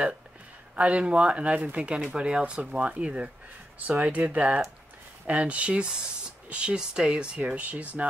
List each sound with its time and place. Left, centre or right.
0.7 s speech: right